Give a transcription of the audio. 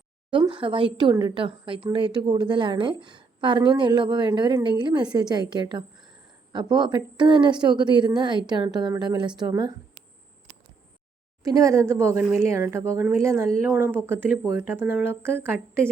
ഇതും വൈറ്റും ഉണ്ട് കേട്ടോ. വൈറ്റിന് റേറ്റ് കൂടുതലാണ് പറഞ്ഞു എന്നേ ഉള്ളൂ. അപ്പോൾ വേണ്ടവരുണ്ടെങ്കിൽ മെസ്സേജ് അയക്കാം കേട്ടോ. അപ്പോൾ പെട്ടെന്ന് തന്നെ സ്റ്റോക്ക് തീരുന്ന ഐറ്റമാണ് കേട്ടോ നമ്മുടെ മെലസ്റ്റോമ. പിന്നെ വരുന്നത് ബോഗൺവില്ലയാണ് കേട്ടോ. ബോഗൺവില്ല നല്ലോണം പൊക്കത്തിൽ പോയിട്ട് അപ്പോൾ നമ്മളൊക്കെ കട്ട്.